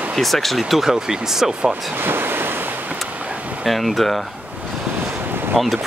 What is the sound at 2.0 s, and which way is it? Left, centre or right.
Waves, right.